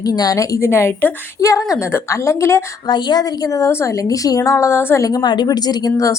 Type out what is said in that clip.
ഞാൻ ഇതിനായിട്ട് ഇറങ്ങുന്നത്. അല്ലെങ്കിൽ വയ്യാതിരിക്കുന്ന ദിവസം, അല്ലെങ്കിൽ ക്ഷീണമുള്ള ദിവസം, അല്ലെങ്കിൽ മടി പിടിച്ചിരിക്കുന്ന ദിവസം.